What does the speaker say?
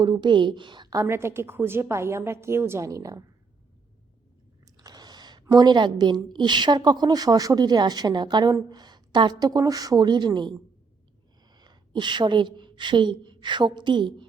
রূপে আমরা তাকে খুঁজে পাই, আমরা কেউ জানি না। মনে রাখবেন, ঈশ্বর কখনো সশরীরে আসে না, কারণ তার তো কোনো শরীর নেই। ঈশ্বরের সেই শক্তি।